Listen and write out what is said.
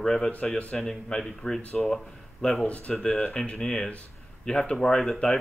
Revit, so you're sending maybe grids or levels to the engineers. You have to worry that they've